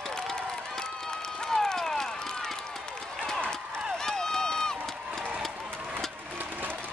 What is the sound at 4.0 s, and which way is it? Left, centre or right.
Run, centre.